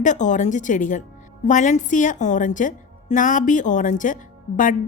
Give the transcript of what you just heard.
Orange ചെടികൾ. Valencia orange, Nabi orange, bud.